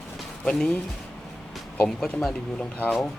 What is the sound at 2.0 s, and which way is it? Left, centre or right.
Speech, centre.